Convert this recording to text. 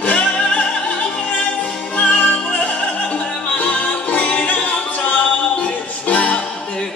Love is the power where my freedom song is round.